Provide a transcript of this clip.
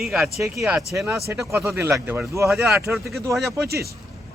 ঠিক আছে কি আছে না সেটা কতদিন লাগতে পারে? 2018 থেকে 2025।